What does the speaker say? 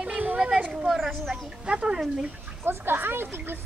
Mimu, vetäisikö porrasmäki? Kato Hemmi. Koska äitikin.